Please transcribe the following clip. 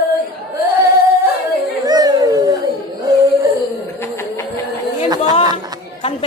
ยินบ่ คันเป